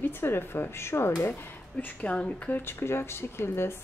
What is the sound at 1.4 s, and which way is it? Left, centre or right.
Speech, left.